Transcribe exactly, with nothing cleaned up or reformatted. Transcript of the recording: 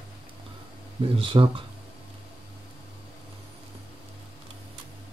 بإلصاق.